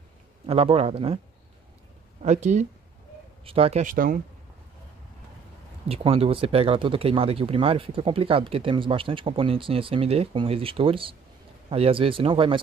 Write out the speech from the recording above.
elaborada, né? Aqui está a questão de quando você pega ela toda queimada aqui o primário, fica complicado, porque temos bastante componentes em SMD, como resistores. Aí às vezes você não vai mais